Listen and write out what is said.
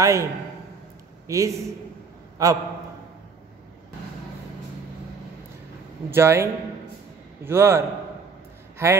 Time is up. Join your hand.